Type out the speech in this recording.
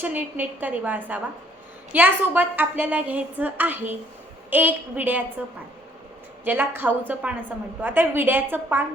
नीटनेटका दिवा असावा. यासोबत आपल्याला घ्यायचं आहे एक विड्याचं पान, ज्याला खाऊचं पान असं म्हणतो. आता विड्याचं पान.